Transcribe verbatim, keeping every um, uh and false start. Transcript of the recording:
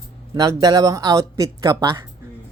Nagdalawang outfit ka pa.